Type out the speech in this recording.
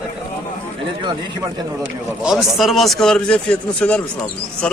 Ne diyorlar? Ne işi var senin orada diyorlar. Abi sarı baskalar bize fiyatını söyler misin abi? Sarı